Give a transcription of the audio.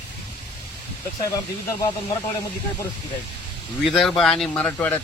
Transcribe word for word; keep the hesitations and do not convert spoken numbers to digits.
तर साहेब, आमच्या विदर्भात आणि मराठवाड्यामध्ये काय परिस्थिती राहील? विदर्भ आणि मराठवाड्यात.